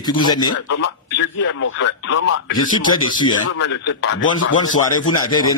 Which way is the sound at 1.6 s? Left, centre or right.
Left.